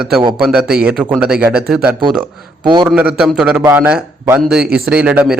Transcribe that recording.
ஒப்பந்தத்தை ஏற்றுக்கொண்டதை அடுத்து தற்போது போர் நிறுத்தம் தொடர்பான பந்து இஸ்ரேலிடம்.